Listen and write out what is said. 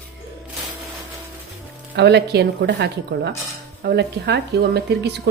ಅವಲಕ್ಕಿಯನ್ನು ಕೂಡ ಹಾಕಿಕೊಳ್ಳುವ. ಅವಲಕ್ಕಿ ಹಾಕಿ ಒಮ್ಮೆ ತಿರುಗಿಸಿಕೊಂಡು.